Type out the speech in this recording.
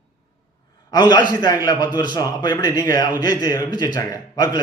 அவங்க ஆட்சி தாங்களா 10 வருஷம். அப்போ எப்படி நீங்கள் அவங்க எப்படி ஜெயிச்சாங்க? வாக்குல.